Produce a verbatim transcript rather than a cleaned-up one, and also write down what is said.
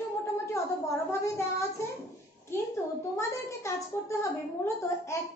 মোটামুটি অত বড়ভাবে দেওয়া আছে, কিন্তু তোমাদেরকে কাজ করতে হবে মূলত এক।